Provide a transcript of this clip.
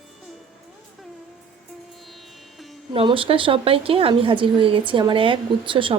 নমস্কার সবাইকে, আমি হাজির হয়ে গেছি আমার এক গুচ্ছ।